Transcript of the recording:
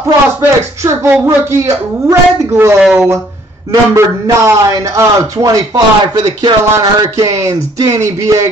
Prospects triple rookie red glow, number 9 of 25 for the Carolina Hurricanes, Danny Biega.